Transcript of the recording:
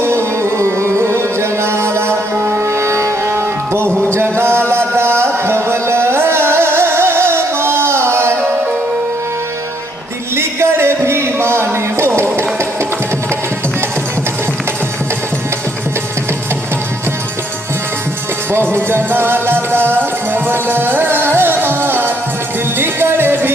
बहुजनाला, बहुजनाला दाखवलं माय, दिल्लीकडे भीमाने बोट. बहुजनाला दाखवलं माय, दिल्लीकडे.